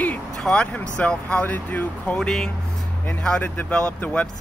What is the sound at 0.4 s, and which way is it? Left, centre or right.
Speech, centre.